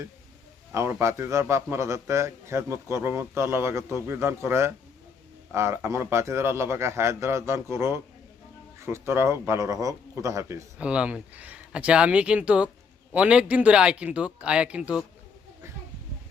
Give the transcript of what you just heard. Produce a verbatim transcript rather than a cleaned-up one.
আমার বাতিদার বাপ মারা যাতে খেদমত করবার মতো আল্লাহ পাকে তকবির দান করে, আর আমার বাতিদার আল্লাহ পাকে হায়াত দ্বারা দান করুক, সুস্থ রাখুক, ভালো রাখুক। খুদা হাফিজ। আল্লাহ আমিন। আচ্ছা, আমি কিন্তু অনেক দিন ধরে আয় কিন্তু আয়া কিন্তু।